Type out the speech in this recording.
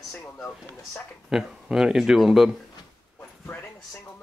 Single note in the second Here, why don't you do one, bub? When fretting a single